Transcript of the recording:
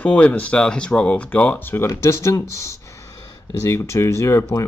Before we even start, let's write what we've got. So we've got a distance is equal to 0.